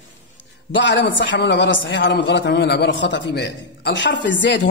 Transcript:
ضع علامة صح أمام العبارة الصحيحة، علامة غلط أمام العبارة الخطأ فيما يأتي. الحرف الزائد هو.